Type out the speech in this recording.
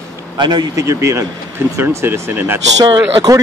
I know you think you're being a concerned citizen, and that's all. Sir, according